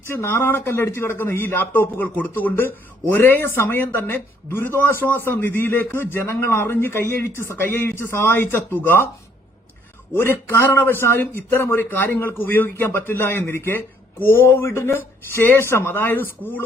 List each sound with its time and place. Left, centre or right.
0.1 s a man's voice: left
10.2 s a man's voice: left